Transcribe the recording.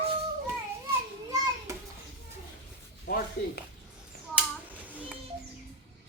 40.